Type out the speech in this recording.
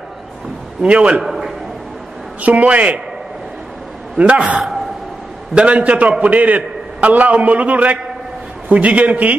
Ñëwal. Su moyee ndax danañ ca topp? Déedéet. Allahumma lu dul rek ku jigéen ki.